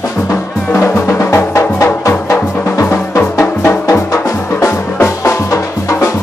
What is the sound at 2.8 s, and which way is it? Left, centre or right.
Drum, left.